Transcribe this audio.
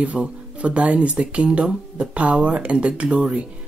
Evil. For thine is the kingdom, the power, and the glory,